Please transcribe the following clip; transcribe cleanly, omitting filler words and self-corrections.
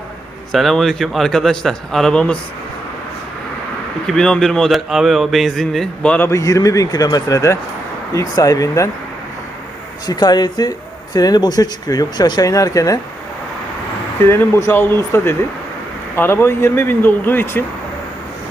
Selamünaleyküm arkadaşlar. Arabamız 2011 model Aveo benzinli. Bu araba 20.000 kilometrede ilk sahibinden. Şikayeti freni boşa çıkıyor. Yokuş aşağı inerken frenin boşaldığı usta dedi. Araba 20.000'de olduğu için.